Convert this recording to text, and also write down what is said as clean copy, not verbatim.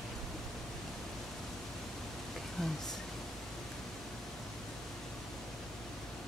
Okay, let's see.